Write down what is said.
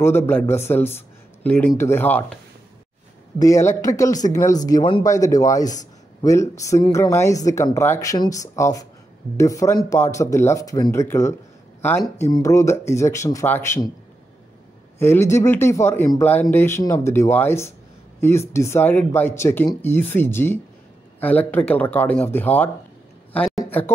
Through the blood vessels leading to the heart. The electrical signals given by the device will synchronize the contractions of different parts of the left ventricle and improve the ejection fraction. Eligibility for implantation of the device is decided by checking ECG, electrical recording of the heart, and